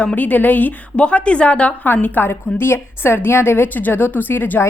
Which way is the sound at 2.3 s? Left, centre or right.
Left.